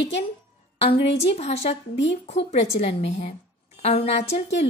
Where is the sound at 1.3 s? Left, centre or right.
Left.